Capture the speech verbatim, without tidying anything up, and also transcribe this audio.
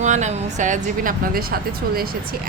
আমি মুসাররাত জাবিন আপনাদের সাথে চলে এসেছি।